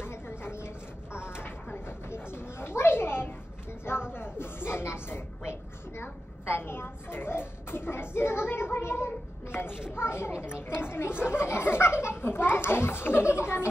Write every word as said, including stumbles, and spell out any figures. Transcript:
My head's from ten years. Uh, probably fifteen years. What is your name? Donald Trump. Finester. Wait. No? Fenster. Does it look like a party at him? Fenster. I didn't read the maker. Fenster maker. What? I didn't see it.